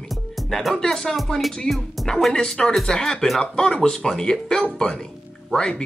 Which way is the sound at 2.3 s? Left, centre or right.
Centre.